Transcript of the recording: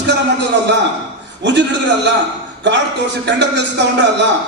ನಮಸ್ಕಾರ ಮಾಡಿದ್ರಲ್ಲ, ಉಜುಲ್ ಹಿಡಿದ್ರಲ್ಲ, ಕಾರ್ಡ್ ತೋರಿಸಿ ಟೆಂಡರ್ ಕೆಲಸ ತಗೊಂಡ್ರಲ್ಲ.